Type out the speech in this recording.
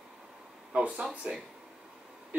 Now something.